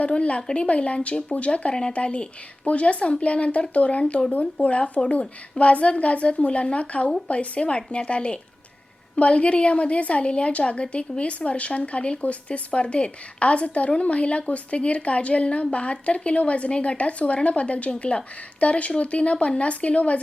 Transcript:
करून लाकडी बैलांची पूजा करण्यात आली. पूजा संपल्यानंतर तोरण तोडून, पोळा फोडून वाजत गाजत मुलांना खाऊ, पैसे वाटण्यात आले. बल्गेरियामध्ये झालेल्या जागतिक 20 वर्षांखालील कुस्ती स्पर्धेत आज तरुण महिला कुस्तीगीर काजलनं 72 किलो वजनी गटात सुवर्णपदक जिंकलं, तर श्रुतीनं 50 किलो.